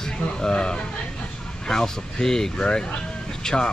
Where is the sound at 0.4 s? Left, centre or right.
Left.